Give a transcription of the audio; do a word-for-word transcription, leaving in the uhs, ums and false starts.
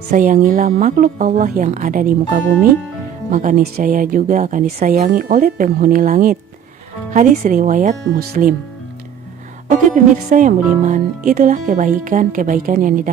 Sayangilah makhluk Allah yang ada di muka bumi, maka niscaya juga akan disayangi oleh penghuni langit. Hadis riwayat Muslim. Oke pemirsa yang budiman, itulah kebaikan-kebaikan yang didapat.